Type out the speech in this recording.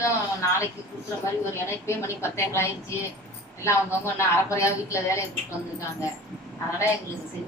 நாளைக்கு கொடுக்குற மாதிரி ஒரு, ஏன்னா இப்பயே மணி 10:15 ஆயிடுச்சு. எல்லாம் அவங்கவுங்க என்ன அரைக்குறையாக வீட்டில் வேலையை போட்டு வந்திருக்காங்க. அதனால் எங்களுக்கு செஞ்சு.